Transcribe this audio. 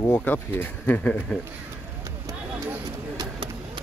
Walk up here.